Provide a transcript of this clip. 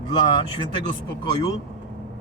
Dla świętego spokoju.